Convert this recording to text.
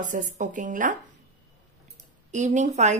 Process. ஓகேங்களா? Evening 5.